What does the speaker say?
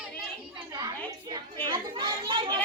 அது மாதிரிலாம்.